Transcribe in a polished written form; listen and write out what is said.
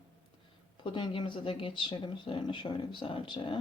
Pudingimizi de geçirelim üzerine şöyle güzelce.